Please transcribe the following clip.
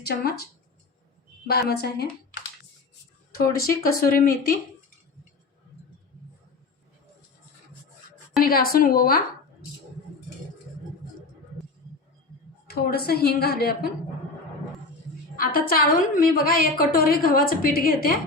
चम्मच बामच आहे. थोडीशी कसुरी मेथी आणि घासून ओवा, थोडंसं हिंग घालूया आपण. आता चाळून मी बघा एक कटोरी गव्हाचं पीठ घेते.